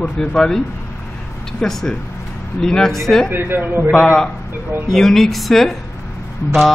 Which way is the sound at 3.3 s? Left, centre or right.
Right.